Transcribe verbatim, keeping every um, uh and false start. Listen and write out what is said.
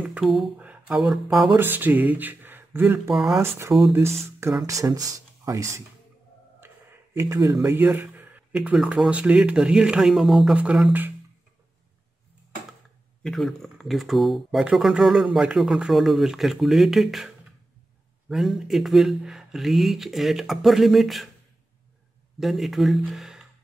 To our power stage will pass through this current sense I C. It will measure, it will translate the real-time amount of current. It will give to microcontroller, microcontroller will calculate it. When it will reach at upper limit, then it will